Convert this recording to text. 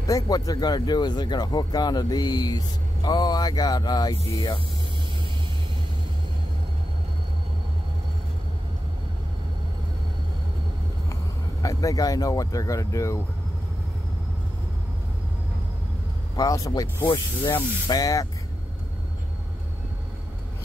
I think what they're going to do is they're going to hook onto these. Oh, I got an idea. I think I know what they're going to do. Possibly push them back.